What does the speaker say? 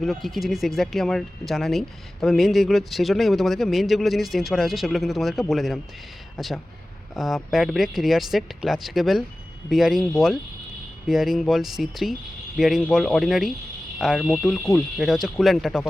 এগুলো কী কী জিনিস এক্স্যাক্টলি আমার জানা নেই, তবে মেন যেগুলো, সেই জন্যই আমি তোমাদেরকে মেন যেগুলো জিনিস চেঞ্জ করা হয়েছে সেগুলো কিন্তু তোমাদেরকে বলে দিলাম। আচ্ছা, pad brake rear set, clutch cable, bearing ball C3, bearing ball ordinary, আর মোটুল কুল, যেটা হচ্ছে কুল্যান্টটা টপ।